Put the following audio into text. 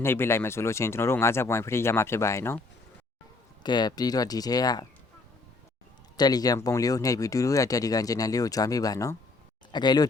နှိပ်ပေးလိုက်မယ်ဆိုလို့ရှိရင်ကျွန်တော်တို့50 point free ရမှာဖြစ်ပါတယ်နော်ကဲပြီးတော့ဒီထဲက Telegram ပုံလေးကိုနှိပ်ပြီးသူတို့ရဲ့ Telegram channel လေးကို join ပေးပါနော်အကယ်လို့။